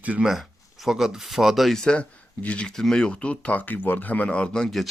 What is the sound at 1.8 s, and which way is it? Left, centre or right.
Speech, centre.